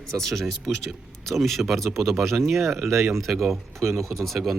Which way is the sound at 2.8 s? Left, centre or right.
Right.